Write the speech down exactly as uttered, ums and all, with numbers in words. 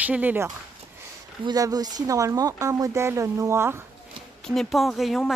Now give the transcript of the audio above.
Chez les leurs. Vous avez aussi normalement un modèle noir qui n'est pas en rayon.